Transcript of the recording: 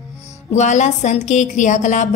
ग्वाला संत के क्रियाकलाप।